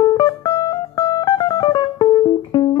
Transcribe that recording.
(no speech)